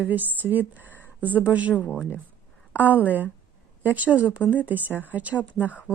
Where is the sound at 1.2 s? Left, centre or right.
Right.